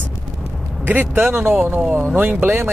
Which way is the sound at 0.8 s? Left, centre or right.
Right.